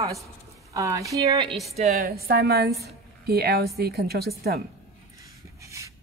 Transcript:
Here is the Siemens PLC control system.